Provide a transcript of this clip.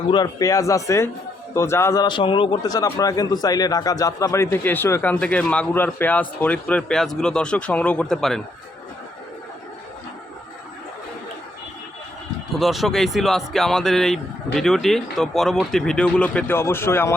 মাগুরার পেঁয়াজ আছে। তো যারা যারা সংগ্রহ করতে চান আপনারা কিন্তু চাইলে ঢাকা যাত্রাবাড়ি থেকে এসেও এখান থেকে মাগুরার পেঁয়াজ, ফরিদপুরের পেঁয়াজগুলো দর্শক সংগ্রহ করতে পারেন। তো দর্শক, এই ছিল আজকে আমাদের এই ভিডিওটি। তো পরবর্তী ভিডিওগুলো পেতে অবশ্যই আমাদের।